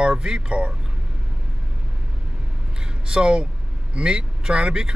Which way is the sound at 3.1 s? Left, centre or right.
Centre.